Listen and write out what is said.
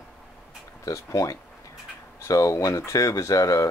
at this point. So when the tube is at a